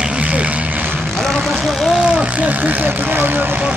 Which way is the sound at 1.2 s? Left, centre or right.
Centre.